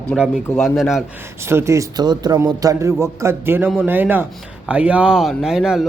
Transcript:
మీకు వందనాలు, స్తుతి స్తోత్రము తండ్రి. ఒక్క దినమునైనా అయ్యా నైనా.